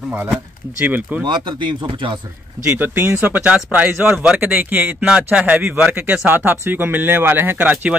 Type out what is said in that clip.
माल है। जी बिल्कुल, मात्र 350 रुपए। जी तो 350 प्राइस है। और वर्क देखिए इतना अच्छा हैवी वर्क के साथ आप सभी को मिलने वाले हैं। कराची।